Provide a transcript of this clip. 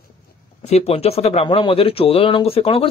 ସେ ପଞ୍ଚଶତ ବ୍ରାହ୍ମଣ ମଧ୍ୟରୁ 14 ଜଣଙ୍କୁ ସେ କଣ?